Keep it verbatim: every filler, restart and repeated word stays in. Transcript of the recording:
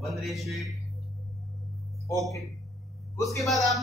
One ratio eight, okay. उसके बाद आप।